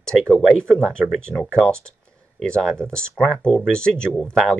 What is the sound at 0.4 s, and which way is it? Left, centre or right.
Speech, centre.